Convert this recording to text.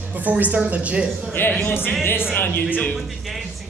Before we start legit. Yeah, you won't see this on YouTube.